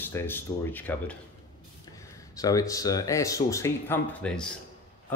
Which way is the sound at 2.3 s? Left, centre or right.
Centre.